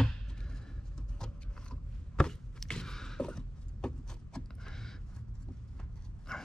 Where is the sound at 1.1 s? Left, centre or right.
Centre.